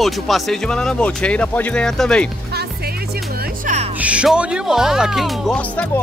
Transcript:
O passeio de Banana Boat ainda pode ganhar também. Passeio de lancha. Show de bola! Quem gosta, gosta.